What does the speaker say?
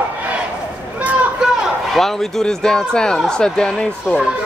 Why don't we do this downtown and shut down their stores?